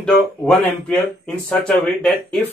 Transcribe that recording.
The 1 ampere in such a way that if